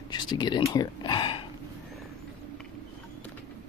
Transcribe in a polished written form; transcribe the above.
Just to get in here.